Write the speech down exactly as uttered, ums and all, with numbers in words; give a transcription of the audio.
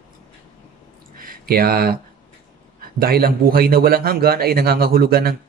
Kaya dahil ang buhay na walang hanggan ay nangangahulugan ng